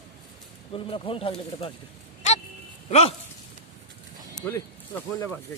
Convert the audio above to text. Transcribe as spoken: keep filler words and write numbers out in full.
बोल मेरा फोन उठा के लेकर भाज गया। हेलो बोली मेरा फोन ले भाज गया।